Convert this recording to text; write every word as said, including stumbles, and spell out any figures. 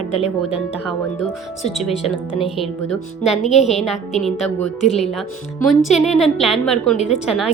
ಮಾಡ್ದಲೇ ಹೋದಂತಹ ಒಂದು ಸಿಚುವೇಶನ್ ಅಂತಲೇ ಹೇಳ್ಬೋದು. ನನಗೆ ಏನಾಗ್ತೀನಿ ಅಂತ ಗೊತ್ತಿರಲಿಲ್ಲ. ಮುಂಚೆನೇ ನಾನು ಪ್ಲ್ಯಾನ್ ಮಾಡ್ಕೊಂಡಿದ್ರೆ ಚೆನ್ನಾಗಿ.